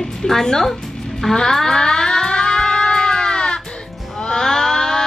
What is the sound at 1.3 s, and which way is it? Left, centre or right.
Music, centre.